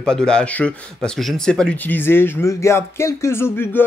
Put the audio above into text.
Pas de la HE parce que je ne sais pas l'utiliser. Je me garde quelques obus.